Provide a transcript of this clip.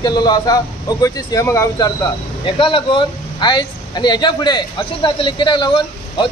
केल्लो आसा हो गोंयचे सीएमाक हांव विचारता. हेका लागून आयज आनी हेज्या फुडें अशेंच जातलें, कित्याक लागून?